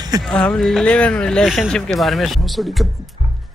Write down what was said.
हम live in relationship के बारे में।